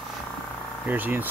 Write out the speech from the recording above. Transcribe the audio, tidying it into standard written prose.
Here's the